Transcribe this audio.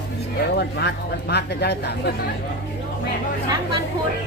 เออ วันพฤหัส วันพฤหัสก็จะได้ต่างกัน ทั้งวันพุธ